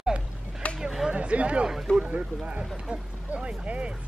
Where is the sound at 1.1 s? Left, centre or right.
Right.